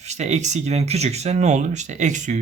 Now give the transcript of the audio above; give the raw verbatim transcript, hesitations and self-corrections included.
İşte eksi ikiden küçükse ne olur? İşte eksi üç.